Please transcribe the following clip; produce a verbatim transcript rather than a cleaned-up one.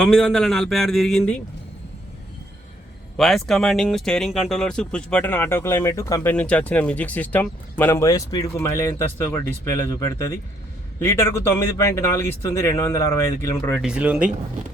తొమ్మిది వందల నలభై ఆరు తిరిగింది. Voice commanding, steering controllers, push button, auto climate, company నుంచి వచ్చిన మ్యూజిక్ సిస్టమ్. మనం పోయే స్పీడ్కు మైలేజ్ ఎంత వస్తుందో కూడా డిస్ప్లేలో చూపెడుతుంది. లీటర్కు తొమ్మిది పాయింట్ నాలుగు ఇస్తుంది. రెండు వందల అరవై ఐదు కిలోమీటర్ డీజిల్ ఉంది.